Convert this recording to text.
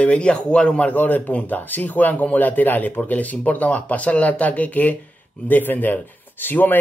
Debería jugar un marcador de punta. Sí juegan como laterales porque les importa más pasar al ataque que defender. Si vos me